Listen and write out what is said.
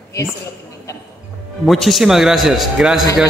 Eso es lo que me encantó. Muchísimas gracias. Gracias, gracias.